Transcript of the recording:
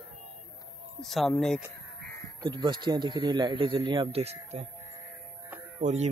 सामने एक कुछ बस्तियां दिख रही है, लाइटें जल रही हैं, आप देख सकते हैं। और ये।